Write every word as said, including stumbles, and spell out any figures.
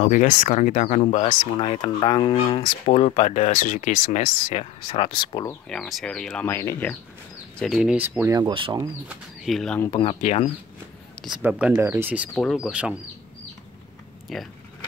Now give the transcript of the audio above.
Oke guys, sekarang kita akan membahas mengenai tentang spool pada Suzuki Smash ya seratus sepuluh yang seri lama ini ya. Jadi ini spoolnya gosong, hilang pengapian disebabkan dari si spool gosong ya.